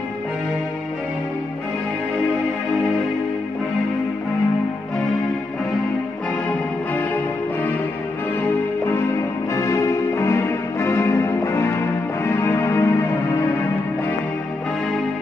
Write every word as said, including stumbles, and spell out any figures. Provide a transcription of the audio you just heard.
(no speech)